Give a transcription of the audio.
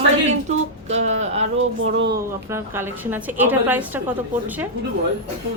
কিন্তু আরো বড় আপনার কালেকশন আছে। এটা প্রাইসটা কত পড়ছে?